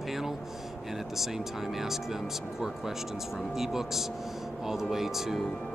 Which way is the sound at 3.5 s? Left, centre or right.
Centre.